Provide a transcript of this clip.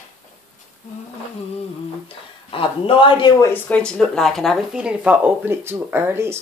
I have no idea what it's going to look like, and I have a feeling if I open it too early, it's